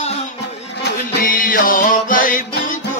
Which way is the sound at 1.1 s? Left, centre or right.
Left.